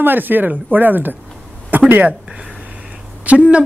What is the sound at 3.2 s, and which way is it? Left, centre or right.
Speech, right.